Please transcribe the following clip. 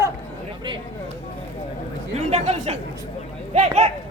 फिरून टाका.